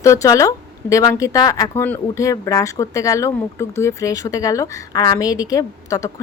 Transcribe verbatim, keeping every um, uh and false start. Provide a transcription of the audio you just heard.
তো চলো, দেবাঙ্কিতা এখন উঠে ব্রাশ করতে গেল, মুখ টুক ধুয়ে ফ্রেশ হতে গেল, আর আমি এদিকে ততক্ষণ।